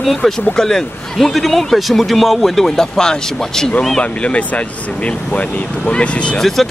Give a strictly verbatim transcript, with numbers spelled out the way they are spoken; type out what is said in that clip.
Mumpeshe bukalenga, muntu udi mumpeshe mudimu awu wende wenda panshi bwa tshinyi? Wewe mubambile message simbimpi bwani tukomeshisha. C'est ce.